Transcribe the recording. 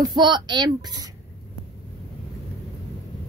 Four imps.